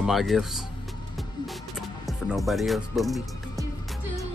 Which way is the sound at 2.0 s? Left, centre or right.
Centre.